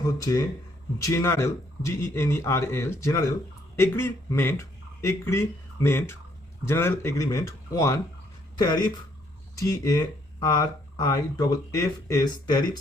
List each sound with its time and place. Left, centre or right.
0.0 s speech: centre